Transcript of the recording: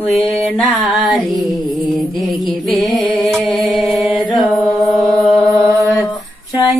नारी देखि बेरो।